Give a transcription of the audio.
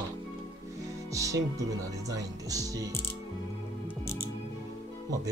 シンプルなデザインですし、ベ